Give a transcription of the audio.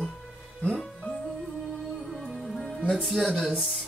Let's hear this.